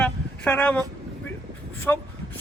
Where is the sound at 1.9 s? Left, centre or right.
Centre.